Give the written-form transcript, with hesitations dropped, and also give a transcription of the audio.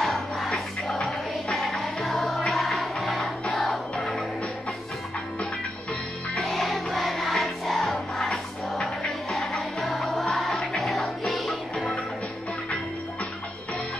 My story, then I know I have no words. And when I tell my story, then I know I will be heard.